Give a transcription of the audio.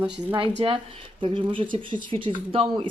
Się znajdzie, także możecie przećwiczyć w domu i